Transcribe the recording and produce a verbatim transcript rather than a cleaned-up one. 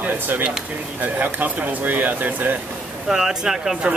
So, I mean, how, how comfortable were you out there today? Uh, it's not comfortable.